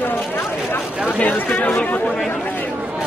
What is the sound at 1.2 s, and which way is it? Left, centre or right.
Speech, left.